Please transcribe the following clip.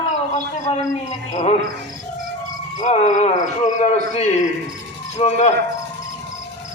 বসতে পারেননি নাকি? সুনন্দা মিস্ত্রি, সুনন্দা।